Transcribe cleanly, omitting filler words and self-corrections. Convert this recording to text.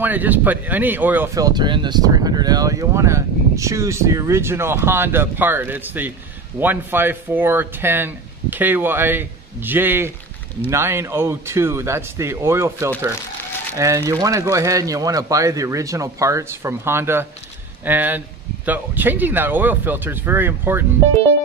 Want to just put any oil filter in this 300L. You want to choose the original Honda part. It's the 15410 KYJ 902. That's the oil filter. And you want to go ahead and you want to buy the original parts from Honda. And changing that oil filter is very important.